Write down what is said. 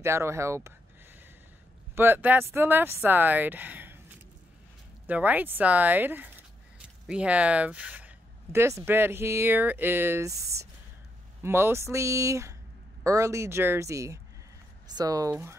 That'll help. But that's the left side. The right side, we have this bed here is mostly early Jersey. So